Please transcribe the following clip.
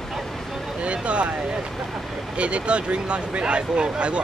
Later during lunch break I go.